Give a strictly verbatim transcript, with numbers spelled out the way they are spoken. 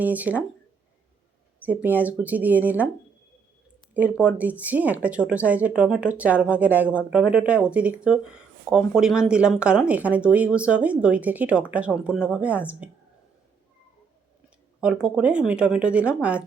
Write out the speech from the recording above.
নিয়েছিলাম, সে পেঁয়াজ কুচি দিয়ে নিলাম। এরপর দিচ্ছি একটা ছোটো সাইজের টমেটো, চার ভাগের এক ভাগ। টমেটোটা অতিরিক্ত কম পরিমাণ দিলাম, কারণ এখানে দই ইউজ হবে, দই থেকেই টকটা সম্পূর্ণভাবে আসবে। অল্প করে আমি টমেটো দিলাম আর।